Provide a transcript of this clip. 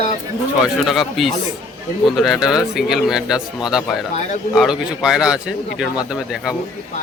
600 টাকা পিস বন্ধুরা। এটা সিঙ্গেল ম্যাড্রাস মাদা পায়রা। আরও কিছু পায়রা আছে, ভিডিওর মাধ্যমে দেখাবো।